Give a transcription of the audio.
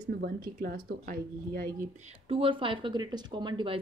इसमें 1 की क्लास तो आएगी ही आएगी। 2 और 5 का greatest common divisor.